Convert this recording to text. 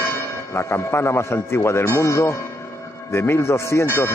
La campana más antigua del mundo, de 1200.